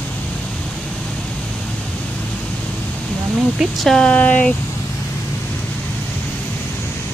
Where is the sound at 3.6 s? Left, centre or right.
Centre.